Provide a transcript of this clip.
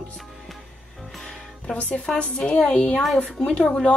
Pra você fazer aí, ah, eu fico muito orgulhosa.